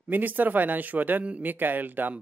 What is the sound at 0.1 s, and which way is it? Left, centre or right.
Speech, right.